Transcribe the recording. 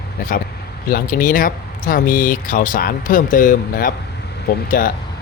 นะครับ หลังจากนี้นะครับถ้ามีข่าวสารเพิ่มเติมนะครับ ผมจะ